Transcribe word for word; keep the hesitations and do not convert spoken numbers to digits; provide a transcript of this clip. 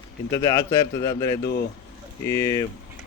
ಇಂಥದ್ದೇ ಆಗ್ತಾ ಇರ್ತದೆ. ಅಂದರೆ ಇದು ಈ.